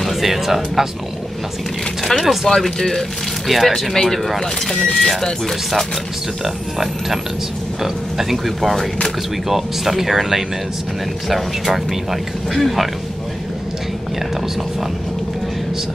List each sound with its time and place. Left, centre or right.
0.0 s speech: centre
2.0 s speech: centre
3.9 s speech: centre
4.9 s speech: centre